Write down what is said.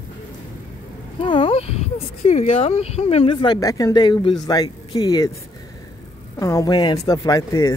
Oh, that's cute, y'all. I remember this like back in the day, we was like kids wearing stuff like this.